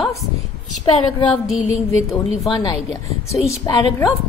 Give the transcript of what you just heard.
Each paragraph dealing with only one idea. So each paragraph